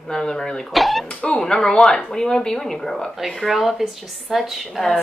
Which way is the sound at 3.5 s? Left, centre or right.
Centre.